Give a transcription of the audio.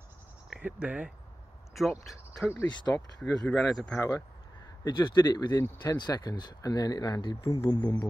Hit there, dropped, totally stopped because we ran out of power. It just did it within 10 seconds and then it landed. Boom, boom, boom, boom.